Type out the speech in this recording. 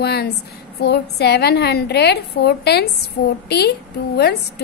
Ones, 4, 700, 4 tens, 40, 2 ones, 2.